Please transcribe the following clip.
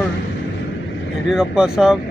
Yediyurappa Sab.